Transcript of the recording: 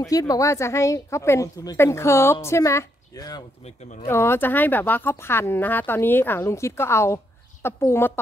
คิดบอกว่าจะให้เขาเป็น curve ใช่ไหม Yeah, I want to make them around. อ๋อ จะให้แบบว่าเขาพันนะคะ ตอนนี้ลุงคิดก็เอาตะปูมาต